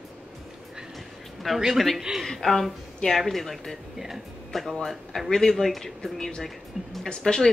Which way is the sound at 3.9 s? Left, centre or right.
Centre.